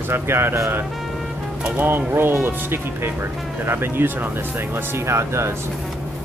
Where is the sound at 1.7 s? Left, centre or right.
Right.